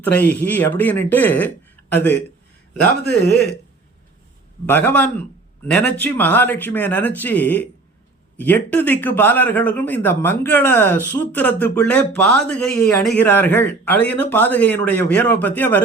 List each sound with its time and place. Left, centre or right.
0.0 s speech: centre
3.2 s speech: left
4.6 s speech: centre